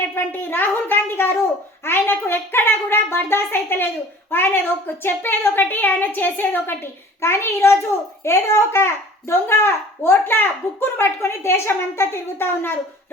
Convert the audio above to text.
రాహుల్ గాంధీ గారు ఆయనకు ఎక్కడ కూడా బర్దాస్త్ అయితలేదు. ఆయన చెప్పేది ఒకటి, ఆయన చేసేది ఒకటి. కానీ ఈరోజు ఏదో ఒక దొంగ ఓట్ల బుక్కును పట్టుకొని దేశమంతా తిరుగుతూ ఉన్నారు.